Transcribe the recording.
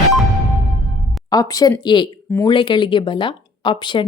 Option A ಮೂಳೆಗಳಿಗೆ ಬಲ, option.